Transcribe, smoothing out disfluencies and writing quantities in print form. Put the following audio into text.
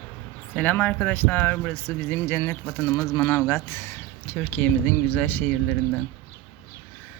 Selam arkadaşlar. Burası bizim cennet vatanımız Manavgat. Türkiye'mizin güzel şehirlerinden.